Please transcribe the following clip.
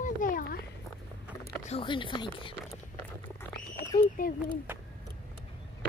Where they are. So we're gonna find them. I think they went.